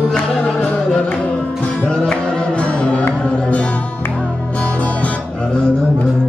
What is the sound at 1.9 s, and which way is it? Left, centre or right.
Music, centre.